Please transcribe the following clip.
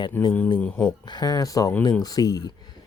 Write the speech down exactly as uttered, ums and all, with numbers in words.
ดหนึ่งหนึ่งหกห้าสองหนึ่งสี่